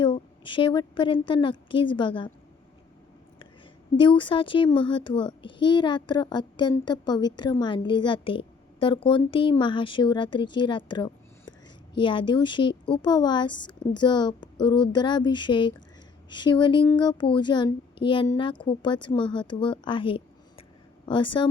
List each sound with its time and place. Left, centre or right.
0.0 s a woman's voice: left
3.9 s a child's voice: centre